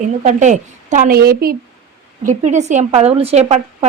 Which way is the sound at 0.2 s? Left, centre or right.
Right.